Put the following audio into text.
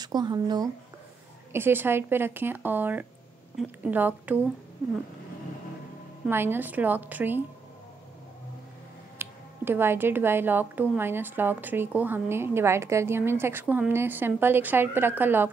इसको हम लोग इसी साइड पे रखें और log 2 minus log 3 divided by log 2 minus log 3 को हमने डिवाइड कर दिया। मीन्स एक्स को हमने सिंपल एक साइड पे रखा, log।